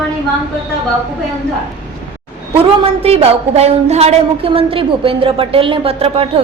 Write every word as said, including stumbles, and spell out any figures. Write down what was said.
માંગ કરતા બાવકુભાઈ ઉંધાડ. પૂર્વ મંત્રી બાવકુભાઈ ઉંધાડે મુખ્યમંત્રી ભૂપેન્દ્ર પટેલને પત્ર પાઠવ્યો.